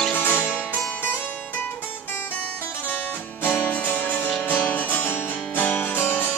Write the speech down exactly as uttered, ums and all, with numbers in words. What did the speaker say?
(no speech)